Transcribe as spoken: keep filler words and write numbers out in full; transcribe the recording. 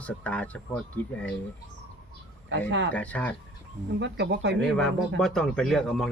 สตาเฉพาะกิจไอ้ กาชาด กาชาด มันเบิดก็บ่ค่อยมี เลยว่าบ่บ่ต้องไปเลือกเอาหมอง